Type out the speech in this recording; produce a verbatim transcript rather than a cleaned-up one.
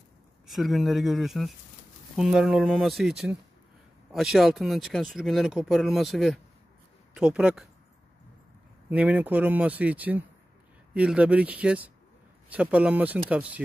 Sürgünleri görüyorsunuz. Bunların olmaması için aşı altından çıkan sürgünlerin koparılması ve toprak neminin korunması için yılda bir iki kez çapalanmasını tavsiye.